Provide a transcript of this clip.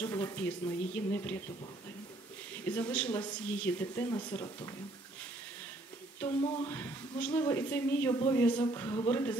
Було пізно, її не врятували. І залишилась її дитина сиротою. Тому, можливо, і це мій обов'язок говорити.